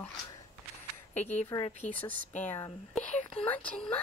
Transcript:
I gave her a piece of Spam. Here, munch and munch.